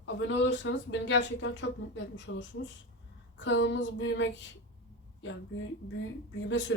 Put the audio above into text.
Abone olursanız beni gerçekten çok mutlu etmiş olursunuz. Kanalımız büyümek, yani büyüme süreci.